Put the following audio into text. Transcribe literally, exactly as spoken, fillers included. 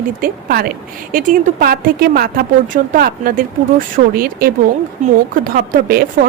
নিতে পারেন। এটি কিন্তু পা থেকে মাথা পর্যন্ত আপনাদের পুরো শরীর এবং মুখ ধবধবে।